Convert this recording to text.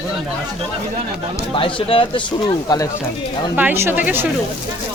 2200 টাকাতে শুরু কালেকশন। 2200 থেকে শুরু।